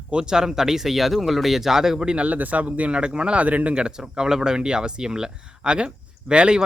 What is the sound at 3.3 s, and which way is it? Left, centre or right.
Speech, right.